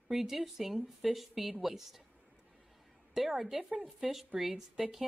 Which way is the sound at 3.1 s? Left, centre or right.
Centre.